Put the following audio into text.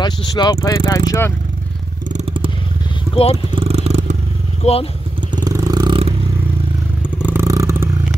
Nice and slow, pay attention. Go on. Go on.